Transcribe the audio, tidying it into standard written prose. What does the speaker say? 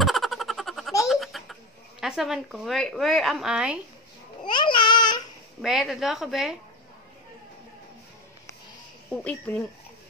Asa man ko? Where am I? Lala. Be, tadlo ako, be. Uy, puning.